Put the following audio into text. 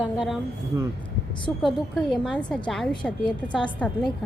गंगाराम, सुख दुःख हे माणसाच्या आयुष्यात येतच असतात, नाही का?